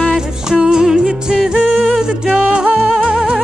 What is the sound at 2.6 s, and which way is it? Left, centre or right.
Music, right.